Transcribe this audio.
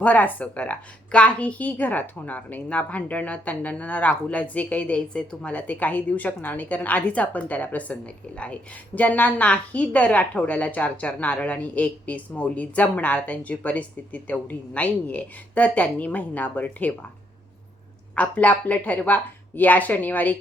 असं करा, काहीही घरात होणार नाही ना भांडणं तंडणं ना राहूला जे काही द्यायचं आहे तुम्हाला ते काही देऊ शकणार नाही, कारण आधीच आपण त्याला प्रसन्न केलं आहे. ज्यांना नाही दर आठवड्याला 4-4 नारळ आणि एक पीस मौली जमणार, त्यांची परिस्थिती तेवढी नाही आहे, तर त्यांनी महिनाभर ठेवा. आपलं आपलं ठरवा. या शनिवारी.